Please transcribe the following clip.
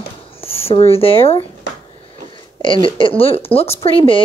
Through there. And it looks pretty big.